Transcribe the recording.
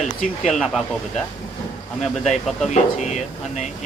સિંગ તેલના પાકો બધા અમે બધા પકવીએ છીએ અને.